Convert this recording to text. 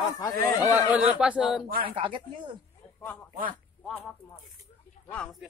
Oh, dilepasin. Aing kaget ieu. Wah, wah, wah, wah. Wah.